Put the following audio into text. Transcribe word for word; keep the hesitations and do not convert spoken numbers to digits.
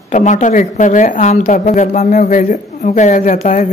टमाटर एक फल है, आमतौर पर गर्मा में उगाया जाता है।